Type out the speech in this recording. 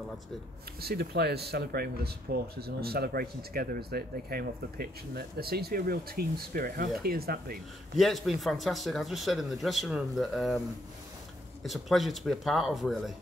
The lads did. I see the players celebrating with the supporters and all celebrating together as they came off the pitch, and there seems to be a real team spirit. How key has that been? Yeah, it's been fantastic. I just said in the dressing room that it's a pleasure to be a part of, really.